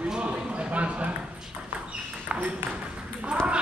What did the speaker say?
Advance.